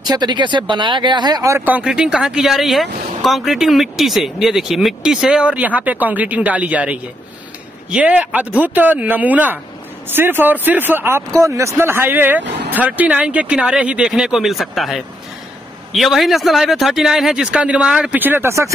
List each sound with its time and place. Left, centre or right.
0.0 s speech: right
1.6 s speech: right
11.4 s speech: right; by 18.2 s centre
18.2 s speech: right